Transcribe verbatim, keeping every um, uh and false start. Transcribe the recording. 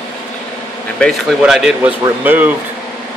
And basically what I did was removed